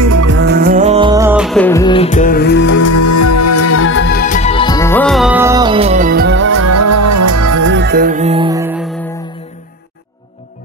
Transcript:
फिर कभी, फिर कभी।